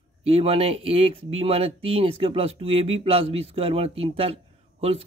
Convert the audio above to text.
এ মানে x, B মানে 3, square plus two a b plus b square মানে 3 তার হোল।